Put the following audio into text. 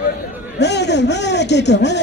Mana gel, mana aka, mana.